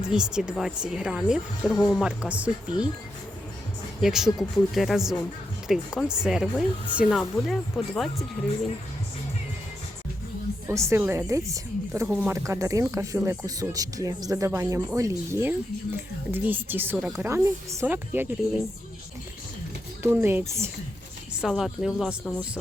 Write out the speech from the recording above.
220 грамів, торгова марка Супій. Якщо купуєте разом три консерви, ціна буде по 20 гривень. Оселедець, торгова марка Даринка, філе кусочки з додаванням олії, 240 грамів, 45 гривень. Тунець салатний у власному.